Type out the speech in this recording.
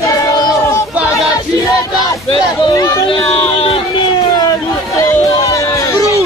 Pagaci le tasse! Vergogna!